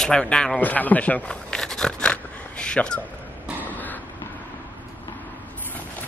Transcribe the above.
Slow it down on the television. Shut up.